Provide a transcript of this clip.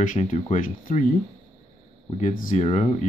Into equation 3, we get 0